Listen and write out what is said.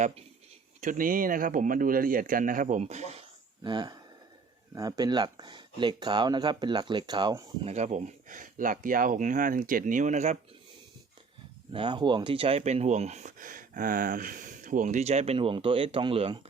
ครับ ชุดนี้นะครับผมมาดูรายละเอียดกันนะครับผม นะ เป็นหลักเหล็กขาวนะครับ เป็นหลักเหล็กขาวนะครับผมหลักยาว6 5ถึง7นิ้วนะครับ นะห่วงที่ใช้เป็นห่วง ห่วงที่ใช้เป็นห่วงตัวเอสทองเหลือง